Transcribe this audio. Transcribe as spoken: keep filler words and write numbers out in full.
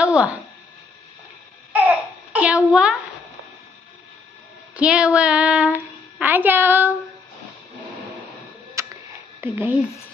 हुआ? क्या हुआ? क्या हुआ? आ जाओ। तो गाइस।